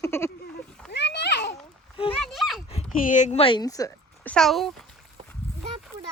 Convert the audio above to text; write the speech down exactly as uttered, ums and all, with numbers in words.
ही एक बहीण स- साऊ.